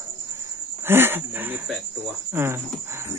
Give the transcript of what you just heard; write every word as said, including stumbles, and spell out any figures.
หมูมีแปดตัว อ่า